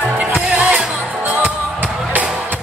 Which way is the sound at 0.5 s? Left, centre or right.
Right.